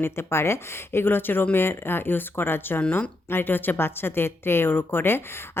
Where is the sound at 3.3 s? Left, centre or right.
Left.